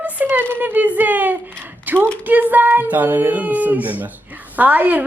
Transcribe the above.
Misin önünü bize? Çok güzel. Bir tane verir misin Demir? Hayır.